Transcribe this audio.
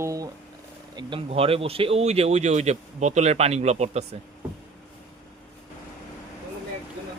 একদম ঘরে বসে ওই যে ওই যে ওই যে বোতলের পানিগুলো পড়তেছে।